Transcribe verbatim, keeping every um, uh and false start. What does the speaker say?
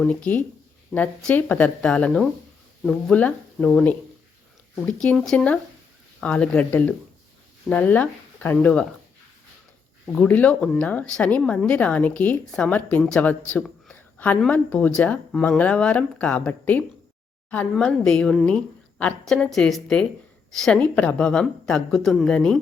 దేవునికి నచ్చే పదార్థాలను నువ్వుల నూనె, ఉడికించిన ఆలుగడ్డలు, నల్ల కండువ గుడిలో ఉన్న శని మందిరానికి సమర్పించవచ్చు. హనుమాన్ పూజ మంగళవారం కాబట్టి హనుమాన్ దేవుణ్ణి అర్చన చేస్తే శని ప్రభావం తగ్గుతుందని.